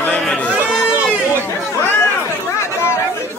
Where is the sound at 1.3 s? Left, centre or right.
Right.